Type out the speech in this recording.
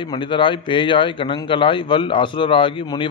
மனிதராய் பேயாய் கணங்களாய் வல் அசுரராகி முனி.